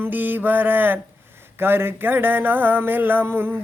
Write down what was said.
வர கருக்கட நாமெல்லாம் முந்தி.